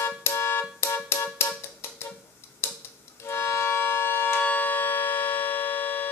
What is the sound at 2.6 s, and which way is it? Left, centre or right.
Tick-tock, left.